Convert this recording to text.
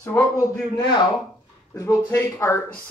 So what we'll do now is we'll take our